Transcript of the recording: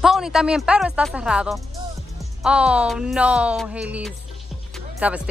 Pony también, pero está cerrado. Oh no, Hailey's devastated.